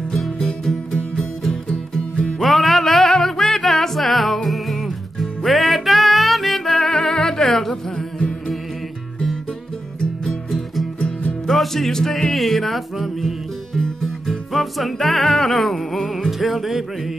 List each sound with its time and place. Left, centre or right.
0.4 s music: left
2.4 s music: centre
8.2 s music: left
11.0 s music: left
11.4 s music: centre